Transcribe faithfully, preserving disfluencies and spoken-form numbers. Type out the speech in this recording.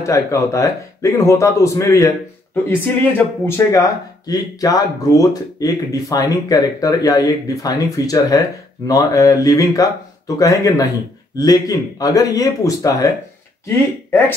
Type का होता है, लेकिन होता तो उसमें भी है। तो इसीलिए जब पूछेगा कि क्या ग्रोथ एक डिफाइनिंग कैरेक्टर या एक डिफाइनिंग फीचर है नॉन लिविंग का, तो कहेंगे नहीं। लेकिन अगर ये पूछता है कि एक्स।